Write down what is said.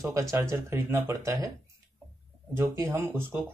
का चार्जर खरीदना पड़ता है, जो कि हम उसको।